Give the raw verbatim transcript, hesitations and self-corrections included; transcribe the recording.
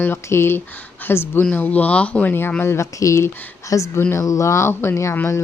வக்கீல், ஹஸ்புன் அல்லாஹ் வ நிஅமல் வக்கீல், ஹஸ்புன் அல்லாஹ் வ நிஅமல்.